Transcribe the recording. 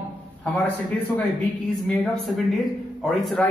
हमारा सेंटेंस होगा week is made of 7 days और it's right.